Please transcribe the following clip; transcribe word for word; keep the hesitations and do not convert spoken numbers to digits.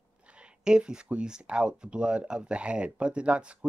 If he squeezed out the blood of the head, but did not squeeze